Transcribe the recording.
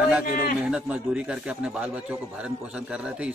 के लोग मेहनत मजदूरी करके अपने बाल बच्चों को भरण पोषण कर रहे थे।